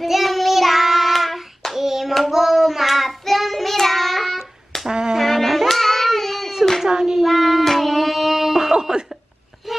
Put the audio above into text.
습니다. 이모 고맙습니다. 사랑하는 수정이 이모.